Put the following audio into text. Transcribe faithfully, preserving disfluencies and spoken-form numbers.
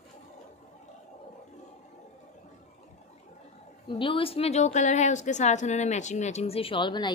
Blue इसमें जो colour है उसके साथ उन्होंने मैचिंग मैचिंग से शॉल बनाई।